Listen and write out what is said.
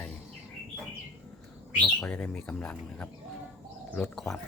นกเขาจะได้มีกำลังนะครับ ลดความ